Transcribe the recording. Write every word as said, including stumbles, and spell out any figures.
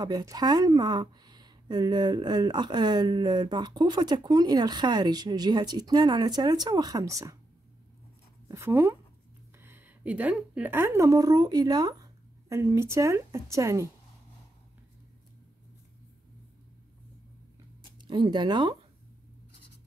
بطبيعة الحال مع المعقوفة تكون إلى الخارج جهة اثنان على ثلاثة وخمسة. مفهوم؟ إذن الآن نمر إلى المثال الثاني. عندنا.